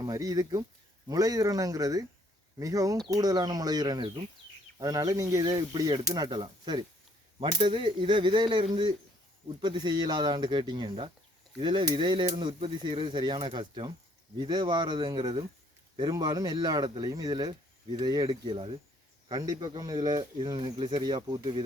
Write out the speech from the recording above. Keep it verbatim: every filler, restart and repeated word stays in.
மாதிரி இதுக்கும் முளைதிறனுங்கிறது மிகவும் கூடுதலான முளைதிறன் இருக்கும். அதனால் நீங்கள் இதை இப்படி எடுத்து நட்டலாம். சரி, மற்றது இதை விதையிலிருந்து உற்பத்தி செய்யலாதான்னு கேட்டிங்கன்னா இதில் விதையிலிருந்து உற்பத்தி செய்கிறது சரியான கஷ்டம். விதை வாரதுங்கிறதும் பெரும்பாலும் எல்லா இடத்துலையும் இதில் விதையை எடுக்க இயலாது. கண்டிப்பக்கம் இதில் இது கிளிசரியா பூத்து விதை.